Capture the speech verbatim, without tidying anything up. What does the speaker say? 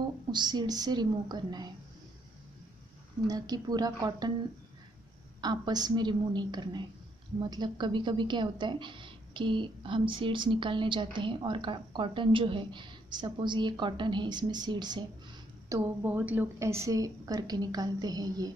उस सीड से रिमूव करना है, न कि पूरा कॉटन आपस में रिमूव नहीं करना है। मतलब कभी कभी क्या होता है कि हम सीड्स निकालने जाते हैं और कॉटन जो है, सपोज़ ये कॉटन है, इसमें सीड्स है, तो बहुत लोग ऐसे करके निकालते हैं ये।